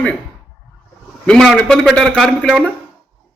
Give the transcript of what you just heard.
మేము. మిమ్మల్ని ఏమైనా ఇబ్బంది పెట్టారా కార్మికులు ఏమన్నా?